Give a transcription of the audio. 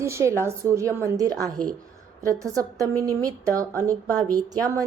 दिशेला सूर्य मंदिर आहे. रथसप्तमीनिमित्त अनेक भाविक या.